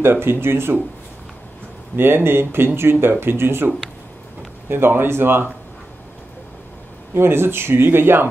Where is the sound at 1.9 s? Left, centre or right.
Right.